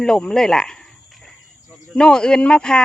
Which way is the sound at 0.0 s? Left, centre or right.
Centre.